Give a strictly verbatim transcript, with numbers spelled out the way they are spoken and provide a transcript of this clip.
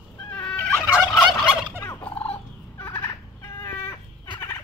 (no speech)